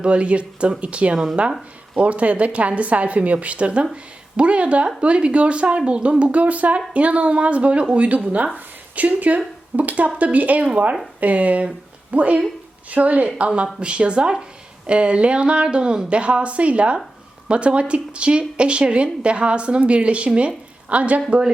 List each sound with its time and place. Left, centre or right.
0.0 s a woman's voice: right